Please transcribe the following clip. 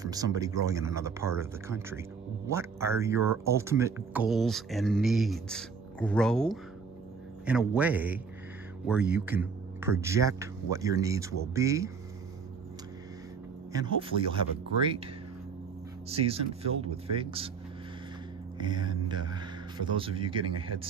From somebody growing in another part of the country. What are your ultimate goals and needs? Grow in a way where you can project what your needs will be, and hopefully you'll have a great season filled with figs. And for those of you getting a head